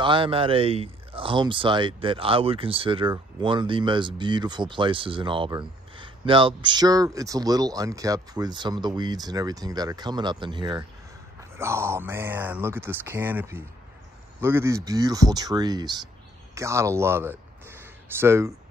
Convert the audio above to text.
I am at a home site that I would consider one of the most beautiful places in Auburn. Now, sure, it's a little unkept with some of the weeds and everything that are coming up in here, but oh man, look at this canopy. Look at these beautiful trees. Gotta love it. So